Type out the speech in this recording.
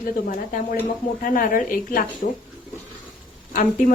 तुम्हाला, त्यामुळे मग मोठा नारळ एक लागतो आमटी.